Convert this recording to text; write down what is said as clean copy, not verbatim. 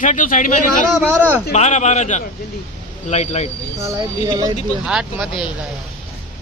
Side में। 12 12। 12 12 जा। Light light. हाँ, लाइट दिया, लाइट दिया। हाथ मत हिला।